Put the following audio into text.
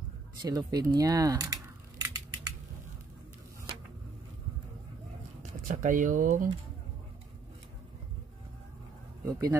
Cellophane niya. At saka yung open.